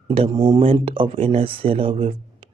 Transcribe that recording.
The moment of inertia of a